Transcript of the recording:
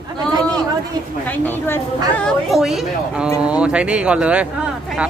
ใช้หนี้เขาที่ใช้หนี้ด้วย ปุ๋ย อ๋อใช้หนี้ก่อนเลย ครับ